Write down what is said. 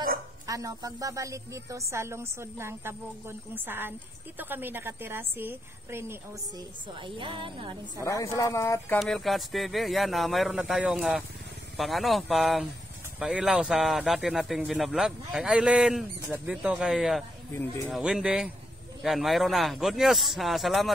Pagbabalik dito sa lungsod ng Tabogon kung saan dito kami nakatira si Rene Ose. So ayan, maraming salamat. Maraming salamat, Camel Cats TV. Yan, mayroon na tayong pailaw sa dati nating binablog. Kay Eileen, at dito kay Wendy. Yan, mayroon na. Good news. Salamat.